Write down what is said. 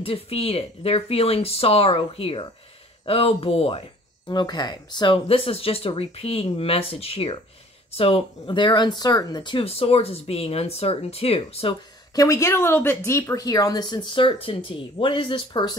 Defeated. They're feeling sorrow here. Oh boy. Okay, so this is just a repeating message here. So they're uncertain. The Two of Swords is being uncertain too. So can we get a little bit deeper here on this uncertainty? What is this person